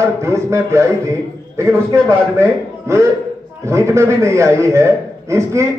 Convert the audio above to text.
2020 में ब्याई थी, लेकिन उसके बाद में ये हीट में भी नहीं आई है। इसकी।